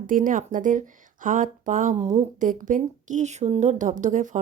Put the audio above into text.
দিনে আপনাদের হাত পা মুখ দেখবেন কি সুন্দর ধবধবে।